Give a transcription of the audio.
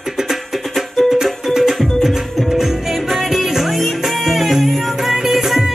এ বাড়ি হইতে ও বাড়ি।